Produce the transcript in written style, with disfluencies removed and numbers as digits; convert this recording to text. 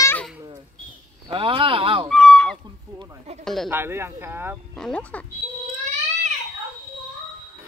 เลย เอาคุณครูหน่อยถ่ายหรือยังครับ ถ่ายแล้วค่ะ